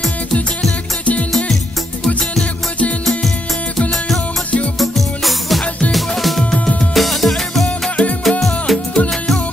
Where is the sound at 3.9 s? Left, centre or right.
Centre.